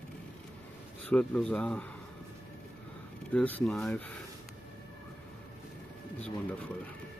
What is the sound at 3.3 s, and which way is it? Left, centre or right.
Speech, centre.